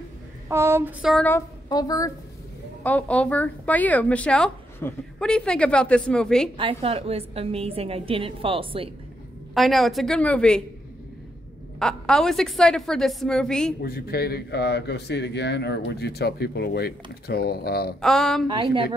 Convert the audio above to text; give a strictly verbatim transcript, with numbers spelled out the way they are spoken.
I'll start off over, oh, over by you, Michelle. What do you think about this movie? I thought it was amazing. I didn't fall asleep. I know, it's a good movie. I, I was excited for this movie. Would you pay to uh, go see it again, or would you tell people to wait until? Uh, Um, I never.